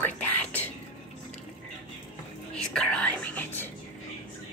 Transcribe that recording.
Look at that. He's climbing it.